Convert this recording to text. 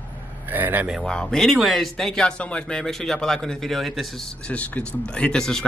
And that man, wow. But anyways, thank y'all so much, man. Make sure you drop a like on this video. Hit the subscribe.